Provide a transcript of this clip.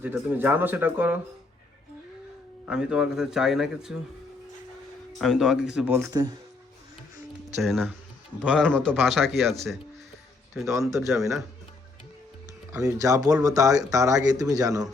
যেটা তুমি জানো সেটা করো। আমি তোমার কাছে চাই না কিছু, আমি তোমাকে কিছু বলতে চাই না। বলার মতো ভাষা কি আছে? তুমি তো অন্তর্যামী না, আমি যা বলবো তার আগে তুমি জানো।